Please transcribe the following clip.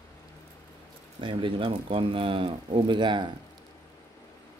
Đây em lên cho bác một con Omega.